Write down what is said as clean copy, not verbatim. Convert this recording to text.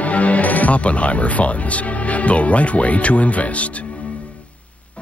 Oppenheimer Funds, the right way to invest.